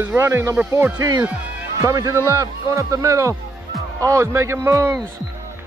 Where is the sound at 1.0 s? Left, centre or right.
Right.